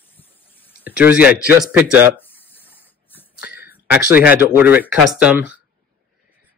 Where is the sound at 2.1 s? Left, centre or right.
Centre.